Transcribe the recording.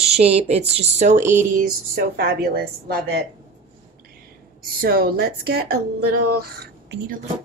Shape. It's just so 80s, so fabulous. Love it. So let's get a little, I need a little